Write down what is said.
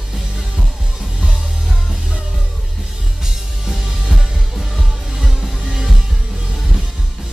(no speech)